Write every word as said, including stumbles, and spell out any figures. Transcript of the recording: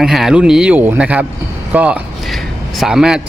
หารุ่นนี้อยู่นะครับ ก็ สามารถ